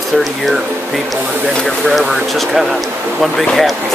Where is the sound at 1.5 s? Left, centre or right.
Centre.